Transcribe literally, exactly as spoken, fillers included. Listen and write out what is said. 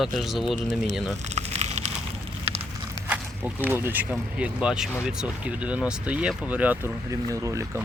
Також з заводу не міняна. По колодочкам, як бачимо, відсотків дев'яносто є, по варіатору, ремню, роликам.